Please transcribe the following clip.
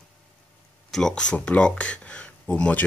Block for block or module.